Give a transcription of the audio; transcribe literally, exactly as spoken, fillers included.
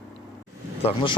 Так, ну що.